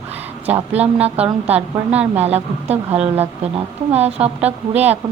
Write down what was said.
চাপলাম না, কারণ তারপরে না আর মেলা ঘুরতে ভালো লাগবে না। তো মেলা সবটা ঘুরে এখন।